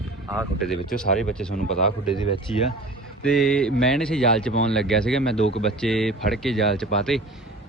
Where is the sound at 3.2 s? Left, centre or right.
Centre.